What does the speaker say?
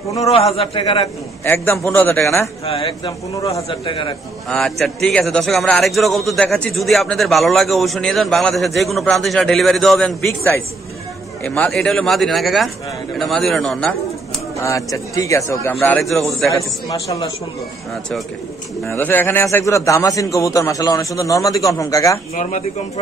15,000 টাকা রাখবো। একদম 15,000 টাকা না? হ্যাঁ, একদম 15,000 টাকা রাখবো। আচ্ছা ঠিক আছে দর্শক, আমরা আরেক জোড়া কবুতর দেখাচ্ছি, যদি আপনাদের ভালো লাগে অবশ্যই নিয়ে যান। বাংলাদেশের যে কোনো প্রান্তে সেটা ডেলিভারি দেওয়া হবে, বিগ সাইজ। এটা হলো মাদিরা না কাকা? এটা মাদিরা নর না? আচ্ছা ঠিক আছে, ওকে। আমরা আরেক জোড়া কবুতর দেখাচ্ছি, মাশাআল্লাহ সুন্দর। আচ্ছা ওকে। হ্যাঁ দর্শক, এখানে আছে এক জোড়া দামাসিন কবুতর, মাশাআল্লাহ অনেক সুন্দর। নরমাদি কনফার্ম কাকা? নরমাদি কনফার্ম।